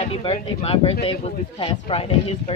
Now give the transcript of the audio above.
Happy birthday. My birthday was this past Friday. His birthday.